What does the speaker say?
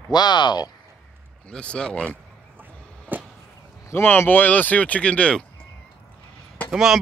Wow. Missed that one. Come on, boy. Let's see what you can do. Come on.